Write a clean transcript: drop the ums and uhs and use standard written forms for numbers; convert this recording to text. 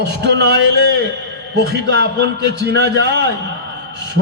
কষ্ট না এলে প্রকৃত আপনকে চিনা যায়।